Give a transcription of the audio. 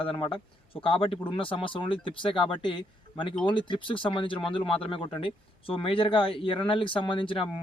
అనమాట. సో కాబట్టి ఇప్పుడు ఉన్న సమస్య ఓన్లీ త్రిప్సే కాబట్టి మనకి ఓన్లీ త్రిప్స్కి సంబంధించిన మందులు మాత్రమే కొట్టండి. సో మేజర్గా ఈ ఎర్రనల్లికి సంబంధించిన